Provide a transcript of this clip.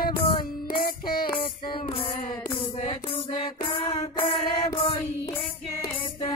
बोइए खेत में, चुगे चुगे कांकर बोइए खेत।